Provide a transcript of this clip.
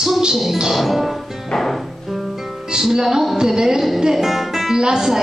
Son ciechi. Sulla notte verde la.